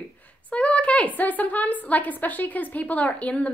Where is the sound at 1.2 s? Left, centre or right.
Left.